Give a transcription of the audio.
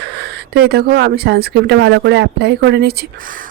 তো এই দেখো, আমি সানস্ক্রিনটা ভালো করে অ্যাপ্লাই করে নিচ্ছি।